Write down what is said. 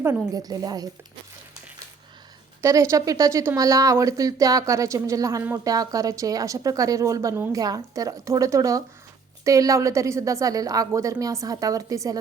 बनवून घेतलेले आहेत. तर ह्याच्या पिठाचे तुम्हाला आवडतील त्या आकाराचे, म्हणजे लहान मोठ्या आकाराचे अशा प्रकारे रोल बनवून घ्या. तर थोडं थोडं तेल लावलं तरीसुद्धा चालेल. अगोदर मी असं हातावरतीच याला.